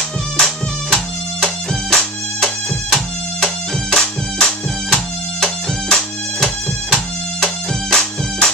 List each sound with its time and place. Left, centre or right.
1.4 s music: centre